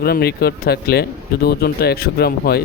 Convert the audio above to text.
গ্রাম require থাকলে যদি ওজনটা 100 গ্রাম হয়।